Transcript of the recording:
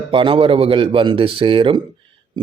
பணவரவுகள் வந்து சேரும்.